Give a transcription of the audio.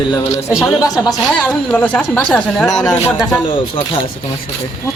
এই সামনে বাসা বাসা। হ্যাঁ, আলহামদুলিল্লাহ ভালো আছে। আসেন, বাসা আসেন। অনেকদিন পর না না না, দেখা। চলো, কথা আছে তোমার সাথে।